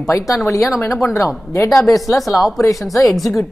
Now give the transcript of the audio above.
Python வழியா நம்ம என்ன பண்றோம்? டேட்டா பேஸ்ல சில ஆபரேஷன்ஸை எக்ஸிக்யூட்.